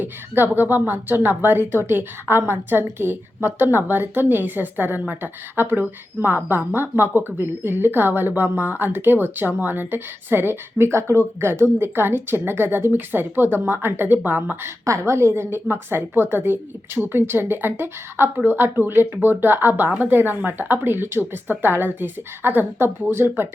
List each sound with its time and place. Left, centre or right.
0.0 s a woman's voice: right
14.8 s a woman's voice: right